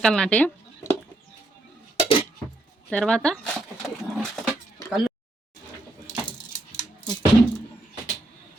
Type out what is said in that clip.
అంటే తర్వాత కళ్ళు.